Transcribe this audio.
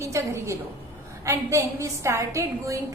घरी गेलो. And then we started going.